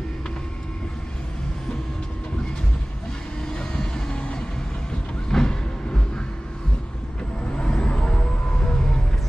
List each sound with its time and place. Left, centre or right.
3.5 s vehicle: centre
5.3 s train: centre
7.5 s music: left